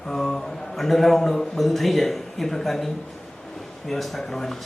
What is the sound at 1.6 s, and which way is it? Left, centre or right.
A man's voice, centre.